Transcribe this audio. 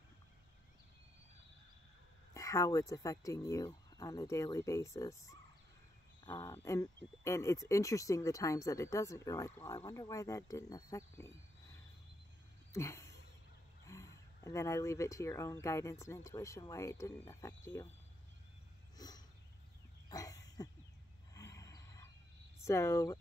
How it's affecting you on a daily basis. And it's interesting the times that it doesn't. You're like, well, I wonder why that didn't affect me. And then I leave it to your own guidance and intuition why it didn't affect you. So